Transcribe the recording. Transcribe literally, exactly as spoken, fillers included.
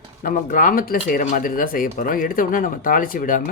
நம்ம கிராமத்தில் செய்கிற மாதிரி தான் செய்ய போகிறோம். எடுத்த உடனே நம்ம தாளித்து விடாமல்.